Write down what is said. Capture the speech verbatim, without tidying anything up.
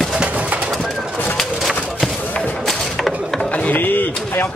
Allez, oui. Allez, encore.